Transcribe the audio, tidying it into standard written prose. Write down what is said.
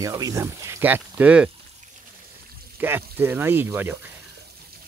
A vizem is. Kettő. Kettő, na így vagyok.